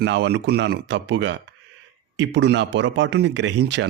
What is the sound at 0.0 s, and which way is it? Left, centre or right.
Speech, right.